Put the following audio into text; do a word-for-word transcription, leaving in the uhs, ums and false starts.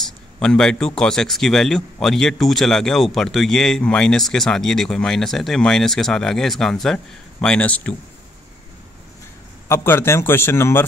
One by two cos x की value, और ये टू चला गया ऊपर, तो ये माइनस के साथ, ये देखो माइनस है तो ये माइनस के साथ आ गया, इसका answer minus two. अब करते हैं हम क्वेश्चन नंबर।